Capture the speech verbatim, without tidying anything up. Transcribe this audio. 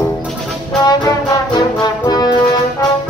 (no speech)